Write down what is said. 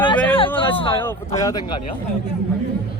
왜 응원하시나요? 부터 해야 되는 거 아니야?